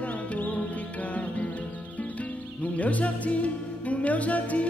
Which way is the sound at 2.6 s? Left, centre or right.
Left.